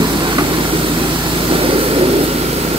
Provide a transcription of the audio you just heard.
(no speech)